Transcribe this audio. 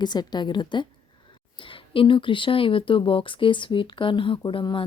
Set ಆಗಿರುತ್ತೆ. ಇನ್ನು ಕ್ರಿಶಾ ಇವತ್ತು ಬಾಕ್ಸ್ಗೆ ಸ್ವೀಟ್ ಕಾರ್ನ್ ಹಾಕೊಡಮ್ಮ.